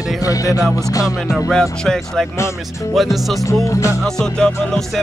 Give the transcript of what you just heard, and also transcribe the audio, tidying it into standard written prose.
They heard that I was coming to rap tracks like mummies. Wasn't so smooth, now I'm so 007.